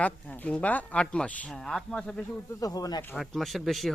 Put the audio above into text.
7 কিংবা 8 মাস। হ্যাঁ, 8 মাসের বেশি উঠতে তো হবে না একটা। 8 মাসের বেশি।